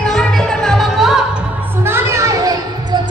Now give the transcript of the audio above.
बाबा को सुनाने आए हैं। जो।